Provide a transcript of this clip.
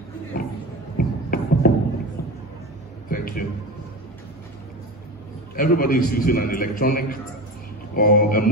Thank you. Everybody is using an electronic or a